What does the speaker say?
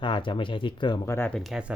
ถ้าจะไม่ใช้ trigger มันก็ได้เป็นแค่